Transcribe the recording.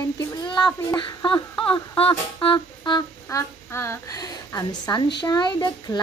Keep laughing. I'm Sunshine the.